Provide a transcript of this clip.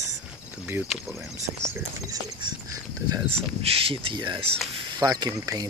The beautiful M636 that has some shitty ass fucking paint.